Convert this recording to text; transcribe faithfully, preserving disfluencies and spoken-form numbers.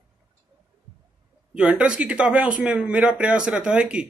जो एंट्रेंस की किताब है उसमें मेरा प्रयास रहता है कि।